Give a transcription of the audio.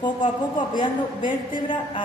Poco a poco apoyando vértebra a